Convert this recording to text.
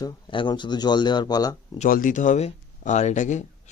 এখন শুধু জল দেওয়ার পালা, জল দিতে হবে আর এটাকে।